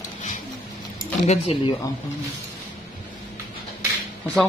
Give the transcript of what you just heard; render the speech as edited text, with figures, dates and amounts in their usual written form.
Ang gansilyo ang. Masa.